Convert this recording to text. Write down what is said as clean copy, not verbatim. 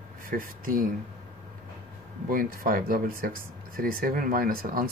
15.56637 minus ال.